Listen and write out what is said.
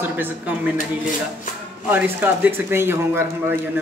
रुपये से कम में नहीं लेगा। और इसका आप देख सकते हैं ये होमगार्ड हमारा ये।